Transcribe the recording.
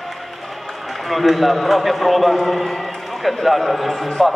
Conclude la propria prova Luca Zaga su.